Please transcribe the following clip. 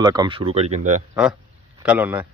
کم شروع کری کندا ہے۔ ہاں، کیا لونا ہے؟